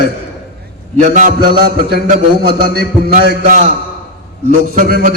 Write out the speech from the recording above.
यांना आपल्याला प्रचंड बहुमतांनी पुन्हा एकदा लोकसभेमध्ये.